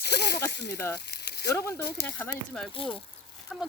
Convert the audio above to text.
최고인 것 같습니다. 여러분도 그냥 가만히 있지 말고 한번.